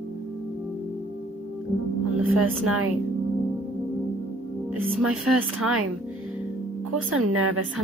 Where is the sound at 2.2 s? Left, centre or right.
Right.